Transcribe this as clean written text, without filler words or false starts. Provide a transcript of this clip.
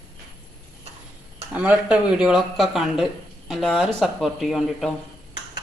നമ്മളിട്ട വീഡിയോകളൊക്കെ കണ്ട് എല്ലാവരും സപ്പോർട്ട് ചെയ്യണ്ട കേട്ടോ.